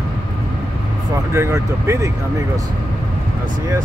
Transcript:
Fondren Orthopedic, amigos. Así es.